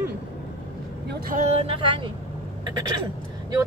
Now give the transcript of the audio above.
ยูเทิร์นนะคะนี่ ยู